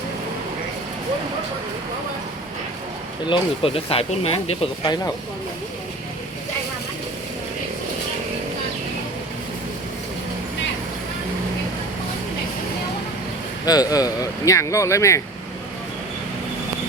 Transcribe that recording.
ไปลงหรือเปิดไปขายปุ้นไหม เดี๋ยวเปิดก็ไปแล้ว เออ เออ เออ ย่างโลดเลยแม่